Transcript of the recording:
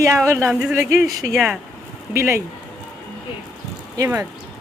ইয়া, ওর নাম দিয়েছিল কি? ইয়া বিলাই। এমাদ।